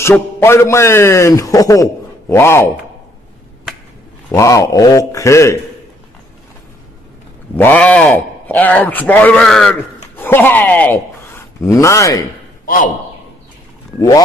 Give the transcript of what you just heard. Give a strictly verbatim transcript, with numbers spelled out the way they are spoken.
Spider-Man. Oh, wow. Wow, okay. Wow. Oh, Spider-Man. Wow. Nine. Wow. Wow.